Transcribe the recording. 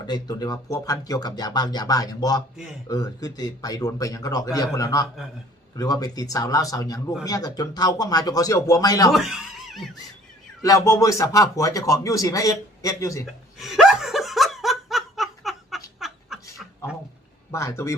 ได้ตนได้ว่าพัวพันเกี่ยวกับยาบ้า ยาบ้าหยังบ่ เออ คือสิไปโดนไปหยังก็ดอกกระเดียคนละเนาะ เออ หรือว่าไปติดสาวลาวสาวหยัง ลูกเมียก็จนเฒ่าความหาจนเขาสิเอาผัวใหม่แล้ว แล้วบ่เบิ่งสภาพผัวเจ้าของอยู่สิแม่ เอ็ด เอ็ดอยู่สิ เอ้า บ้าตัววี